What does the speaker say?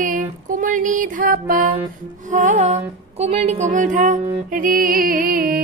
কোমল নি ধা পা হ, কোমল নি কোমল ধা রে।